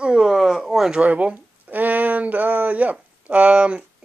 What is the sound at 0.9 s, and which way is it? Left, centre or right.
Speech, right.